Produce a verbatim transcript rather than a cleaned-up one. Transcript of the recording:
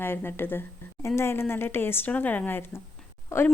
കേട്ടത്. എന്തായാലും നല്ല ടേസ്റ്റുള്ള കിഴങ്ങായിരുന്നു. ഒരു.